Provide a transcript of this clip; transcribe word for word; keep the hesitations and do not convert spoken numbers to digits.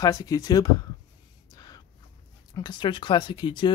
Classic YouTube. You can search Classic YouTube.